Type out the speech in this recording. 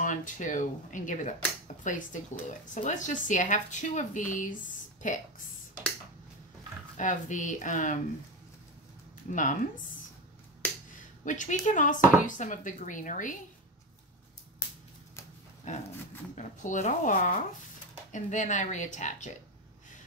Onto and give it a place to glue it. So let's just see. I have two of these picks of the mums, which we can also use some of the greenery. I'm going to pull it all off and then I reattach it.